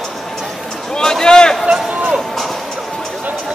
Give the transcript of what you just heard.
화이팅!